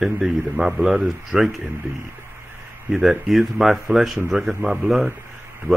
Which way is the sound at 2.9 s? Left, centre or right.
Centre.